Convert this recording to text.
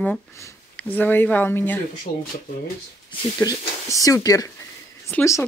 Завоевал меня. Всё, я пошел мусор туда вынес. Супер. Супер. Слышал?